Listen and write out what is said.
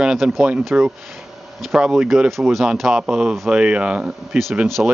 Anything pointing through. It's probably good if it was on top of a piece of insulation.